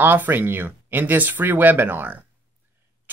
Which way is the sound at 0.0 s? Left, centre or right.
Right.